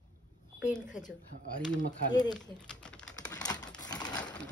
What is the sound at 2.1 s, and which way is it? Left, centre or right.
Speech, centre.